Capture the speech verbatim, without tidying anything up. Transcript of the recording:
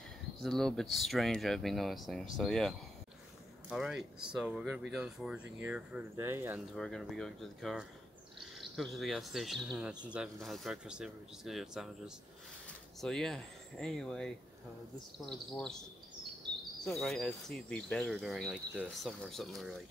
It's a little bit strange, I've been noticing, so yeah. Alright, so we're gonna be done foraging here for today, and we're gonna be going to the car, go to the gas station, and since I haven't had breakfast yet, we're just gonna get sandwiches. So yeah, anyway, uh, this part of the forest, it's alright. I'd see it be better during like the summer or something, or like